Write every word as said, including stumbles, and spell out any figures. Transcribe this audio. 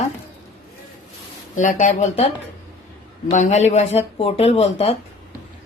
ला काय बोलतात? बंगाली भाषेत पोटल बोलतात.